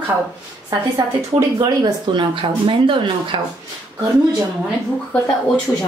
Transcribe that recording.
ખાઓ, સાથે સાથે થોડીક ગળી વસ્તુ ન ખાઓ, મેંદો ન ખાઓ, ઘરનું જમો અને ભૂખ કરતાં ઓછું જમો.